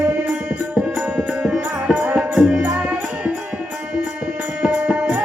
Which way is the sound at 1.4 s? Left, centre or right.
Centre.